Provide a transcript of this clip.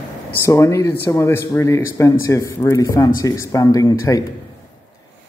So I needed some of this really expensive, really fancy expanding tape.